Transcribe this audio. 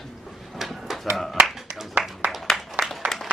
자, 감사합니다.